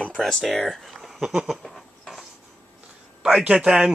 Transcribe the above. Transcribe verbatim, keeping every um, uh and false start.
Compressed air. Bye, kitten!